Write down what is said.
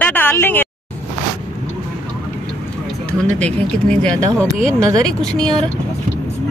डाल लेंगे। धुंध देखें कितनी ज़्यादा हो गई है, नज़र ही कुछ नहीं आ रहा।